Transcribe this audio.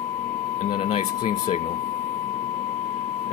And then a nice clean signal.